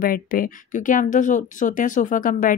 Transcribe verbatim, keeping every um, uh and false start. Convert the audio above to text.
Bed पे, क्योंकि हम तो सो, सोते हैं sofa cum bed.